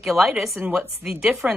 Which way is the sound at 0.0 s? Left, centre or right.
Centre.